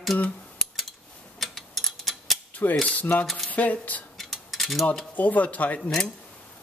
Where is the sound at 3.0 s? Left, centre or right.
Left.